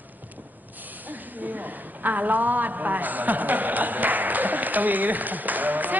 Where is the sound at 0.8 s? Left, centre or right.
Right.